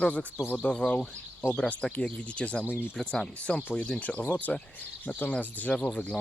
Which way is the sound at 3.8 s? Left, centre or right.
Left.